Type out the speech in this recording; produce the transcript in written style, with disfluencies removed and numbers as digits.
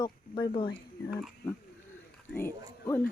ตกบ่อยๆ นะครับเนาะ ไอ้อุ่น